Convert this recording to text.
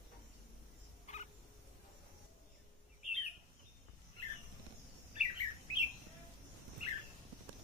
(no speech)